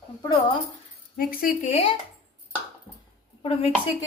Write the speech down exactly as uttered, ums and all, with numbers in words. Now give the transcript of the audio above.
ఇప్పుడు మిక్సీకి ఇప్పుడు మిక్సీకి.